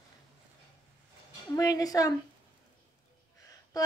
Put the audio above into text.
I'm wearing this